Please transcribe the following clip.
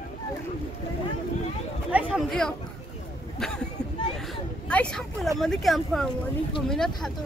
ꯑꯩ ꯁꯝꯁꯦ ꯌꯦꯡꯉꯣ꯫ ꯑꯩ ꯁꯝ ꯄꯨꯜꯂꯝꯃꯗꯤ ꯀꯌꯥꯝ ꯐꯔꯝꯒꯅꯤ꯫ ꯃꯃꯤꯅ ꯊꯥꯗꯣꯔꯛ꯫